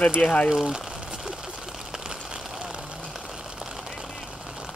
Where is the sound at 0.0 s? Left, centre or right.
Left.